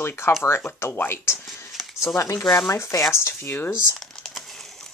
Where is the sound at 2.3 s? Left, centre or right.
Left.